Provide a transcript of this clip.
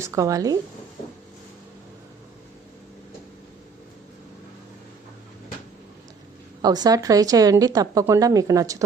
చేసుకోవాలి. ఒకసారి ట్రై చేయండి, తప్పకుండా మీకు నచ్చుతుంది.